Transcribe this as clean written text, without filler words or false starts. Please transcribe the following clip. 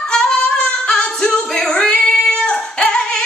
To be real. Hey.